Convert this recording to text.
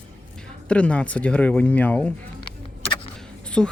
13 гривень мяу.